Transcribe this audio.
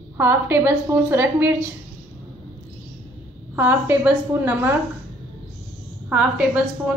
Half table spoon सुरख मिर्च, half table spoon नमक, half table spoon.